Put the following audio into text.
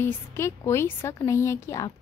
इसके कोई शक नहीं है कि आप।